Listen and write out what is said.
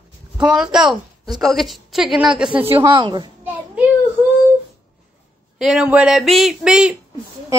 Come on, let's go. Let's go get your chicken nuggets since you're hungry. Hit him with that beep, beep.